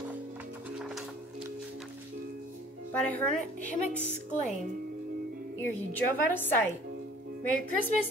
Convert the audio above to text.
But I heard him exclaim, ere he drove out of sight, "Merry Christmas